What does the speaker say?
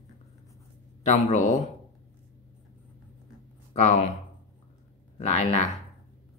Trong rổ còn lại là.